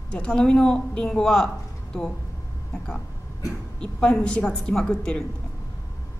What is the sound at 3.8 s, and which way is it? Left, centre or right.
Speech, centre.